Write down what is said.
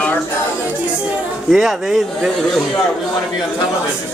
Yeah, they We want to be on television.